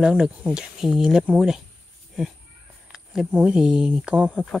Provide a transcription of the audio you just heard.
Lớn được trái lép muối đây. Lép muối thì có phát.